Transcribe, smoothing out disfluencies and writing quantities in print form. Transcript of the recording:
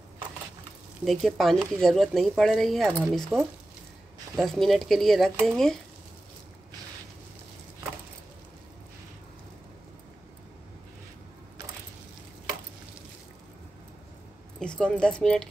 देखिए पानी की ज़रूरत नहीं पड़ रही है। अब हम इसको 10 मिनट के लिए रख देंगे। इसको हम 10 मिनट।